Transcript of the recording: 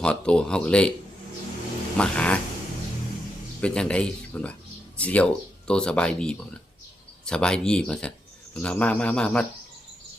ฮอดโตเฮาก็เลย มาหา เป็นจังไดเพิ่นว่าเสี่ยวโตสบายดีบ่นะ สบายดีว่าซั่นเพิ่นว่ามามามามา